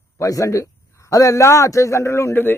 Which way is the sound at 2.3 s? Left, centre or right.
Left.